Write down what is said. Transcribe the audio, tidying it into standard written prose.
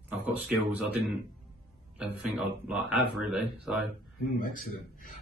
I've got skills I didn't ever think I'd have really. So Excellent.